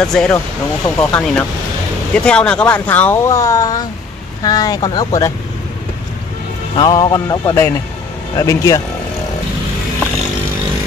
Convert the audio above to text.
Rất dễ thôi, nó cũng không khó khăn gì lắm. Tiếp theo là các bạn tháo hai con ốc vào đây. Tháo con ốc vào đây này, ở bên kia.